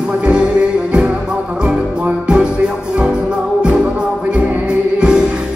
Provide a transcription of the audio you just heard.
Материя, небо торопит мой пульс, я плотно укутана в ней.